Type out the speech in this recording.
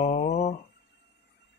อ